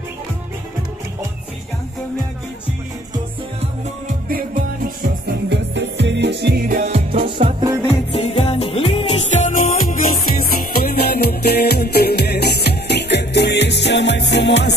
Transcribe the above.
O țigancă mi-a ghicit că o să am noroc de bani și o să-mi găsesc fericirea într-o șatră de țigani. Liniștea nu-mi găsesc până nu te întâlnesc, că tu ești cea mai frumoasă.